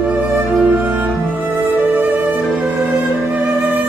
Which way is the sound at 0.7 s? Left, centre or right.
Right.